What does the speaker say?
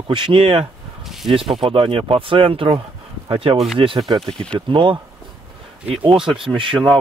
Кучнее. Здесь попадание по центру. Хотя вот здесь опять-таки пятно. И особь смещена.